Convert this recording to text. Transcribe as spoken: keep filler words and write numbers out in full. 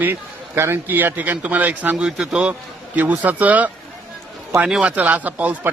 कारण की या ठिकाणी तुम्हाला एक सांगू इच्छितो की ऊसाचं पाणी वाचल असा पाऊस पडला.